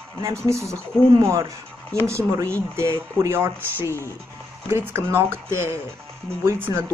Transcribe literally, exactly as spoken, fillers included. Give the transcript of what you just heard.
Nemam smisao za humor, imam hemoroide, kuri oči, grickam nokte, bubuljice na.